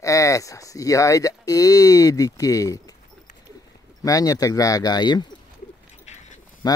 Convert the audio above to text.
Ez az. Jaj, de édikék. Menjetek, drágáim.